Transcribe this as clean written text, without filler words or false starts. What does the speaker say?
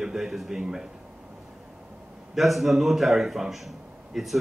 Update is being made. That's the notary function. It's a